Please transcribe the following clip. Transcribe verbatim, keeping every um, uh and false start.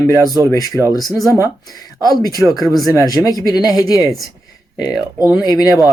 Biraz zor beş kilo alırsınız ama al bir kilo kırmızı mercimek, birine hediye et. Ee, onun evine bağ.